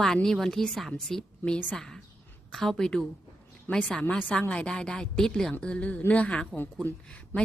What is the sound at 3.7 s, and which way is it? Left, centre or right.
A woman's voice, left.